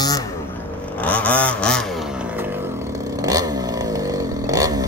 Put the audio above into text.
(no speech)